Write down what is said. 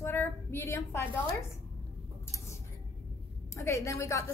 Sweater, medium, $5. Okay, then we got the